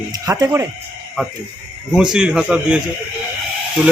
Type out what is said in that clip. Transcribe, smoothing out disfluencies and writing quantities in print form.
হাতে করে? হাতে ঘুষি ঘাসা দিয়েছে। তুলে।